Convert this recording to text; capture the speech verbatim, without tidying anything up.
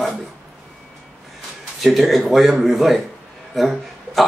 C'était incroyable mais vrai. Hein.